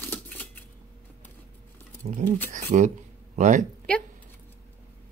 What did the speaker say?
I think it's good, right? Yep.